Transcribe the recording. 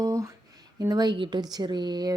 ഇന്ന് വൈകിട്ടൊരു ചെറിയ